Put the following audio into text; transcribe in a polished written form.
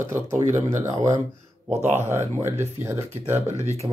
فترة طويلة من الأعوام وضعها المؤلف في هذا الكتاب الذي كما.